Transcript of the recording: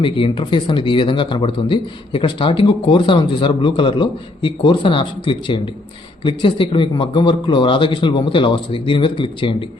మీకు ఇంటర్ఫేస్ అనేది ఈ విధంగా కనబడుతుంది. ఇక్కడ స్టార్టింగ్ కోర్స్ అని చూసారు బ్లూ కలర్లో, ఈ కోర్స్ అనే ఆప్షన్ క్లిక్ చేయండి. క్లిక్ చేస్తే ఇక్కడ మీకు మగ్గం వర్క్లో రాధాకృష్ణుల బొమ్మతో ఇలా వస్తుంది. దీని మీద క్లిక్ చేయండి.